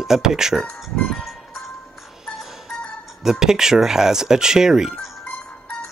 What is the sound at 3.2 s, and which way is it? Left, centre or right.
Speech, centre.